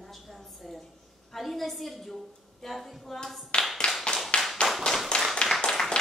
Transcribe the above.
Наш концерт. Алина Сердюк, пятый класс.